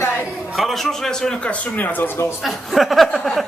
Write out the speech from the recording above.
Хорошо, что я сегодня костюм не одел с галстуком.